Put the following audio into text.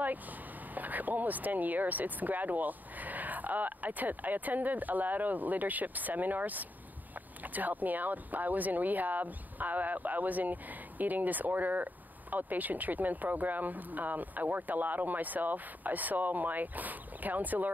Like almost 10 years. It's gradual. I attended a lot of leadership seminars to help me out. I was in rehab. I was in eating disorder outpatient treatment program. I worked a lot on myself. I saw my counselor.